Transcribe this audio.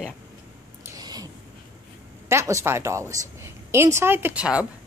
There. That was $5. Inside the tub,